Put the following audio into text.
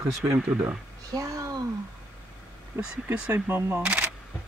Geswem tot daar. Ja. Was seker sy mamma.